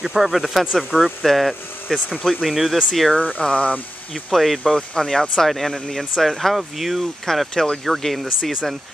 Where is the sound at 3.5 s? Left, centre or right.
Left.